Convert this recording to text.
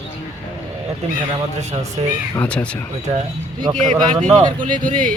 এতিমখানা মাদ্রাসা আছে। আচ্ছা আচ্ছা। ওইটা রক্ষা করার জন্য।